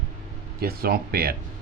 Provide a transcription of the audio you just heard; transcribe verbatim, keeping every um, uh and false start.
เจ็ดสองแปด